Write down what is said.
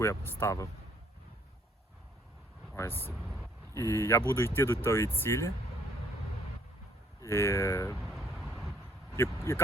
Я поставив. Ось. І я буду йти до тої цілі. І яка